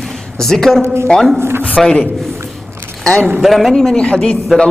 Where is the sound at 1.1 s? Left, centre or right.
Left.